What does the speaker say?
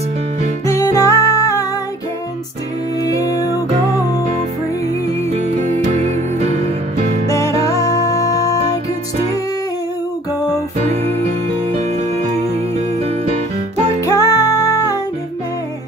Then I can still go free. That I could still go free. What kind of man?